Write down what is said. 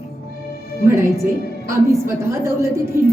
म्हणायचे, आम्ही स्वतः दौलतीत हिंडू.